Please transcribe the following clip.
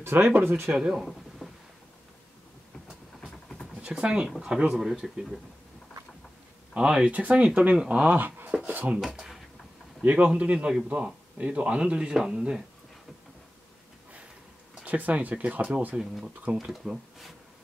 드라이버를 설치해야 돼요. 책상이 가벼워서 그래요, 제게 이게. 아, 이 책상이 떨리는, 아, 죄송합니다. 얘가 흔들린다기보다 얘도 안 흔들리진 않는데 책상이 제게 가벼워서 이런 것도 그런 것도 있고요.